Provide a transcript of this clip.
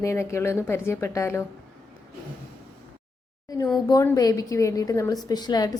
എന്നൊക്കെയുള്ളതൊന്ന് പരിചയപ്പെട്ടാലോ. New born ബേബിക്ക് വേണ്ടിയിട്ട് നമ്മൾ സ്പെഷ്യലായിട്ട്.